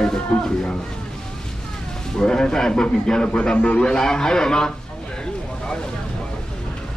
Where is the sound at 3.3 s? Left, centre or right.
Left.